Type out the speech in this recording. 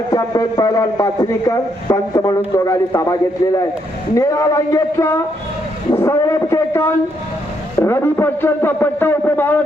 Champion पैलवान बाचणीकर पंच म्हणून दोघांनी ताबा घेतलेला आहे. निळा लांगेतला सौरभ केकान, रवी पटलांचा पट्टा उपमहाराष्ट्र.